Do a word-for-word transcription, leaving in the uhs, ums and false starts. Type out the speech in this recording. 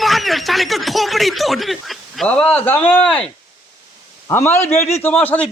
বাবা জামাই, আমার বেটি তোমার সাথে।